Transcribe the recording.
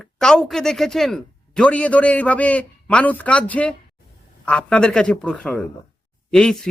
কাউকে দেখেছেন জড়িয়ে ধরে এইভাবে মানুষ কাঁদছে? আপনাদের কাছে প্রশ্ন রইল, এই।